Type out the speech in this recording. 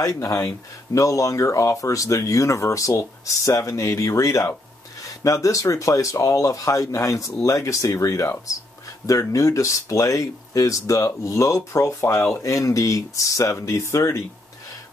Heidenhain no longer offers their universal 780 readout. Now this replaced all of Heidenhain's legacy readouts. Their new display is the low-profile ND7030.